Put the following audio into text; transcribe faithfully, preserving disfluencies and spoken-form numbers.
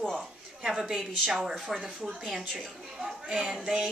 Have a baby shower for the food pantry, and they.